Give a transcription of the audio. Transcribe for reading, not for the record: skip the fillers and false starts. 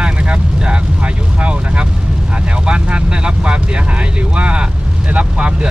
ากนะครับ จากพายุเข้านะครับแถวบ้านท่านได้รับความเสียหายหรือว่าได้รับความเดือด